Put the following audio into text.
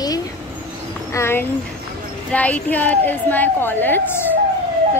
And right here is my college.